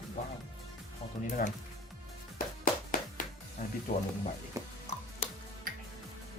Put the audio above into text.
ว้าว ขอตัวนี้แล้วกัน ให้พี่จั่วหนึ่งใบ